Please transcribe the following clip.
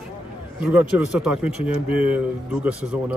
Drugačija vrsta takmičenja NBA, duga sezona.